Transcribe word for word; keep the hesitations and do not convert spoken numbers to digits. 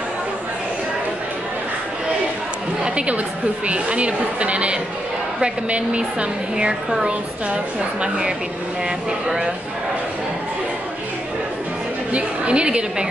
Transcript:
I think it looks poofy. I need to put something in it. Recommend me some hair curl stuff because my hair be nappy, bruh. You, you need to get a banger.